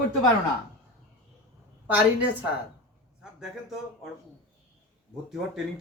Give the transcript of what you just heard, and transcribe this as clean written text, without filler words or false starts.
করতে পারো না? পারি না স্যার। স্যার দেখেন তো ওর ভর্তি হওয়ার ট্রেনিং।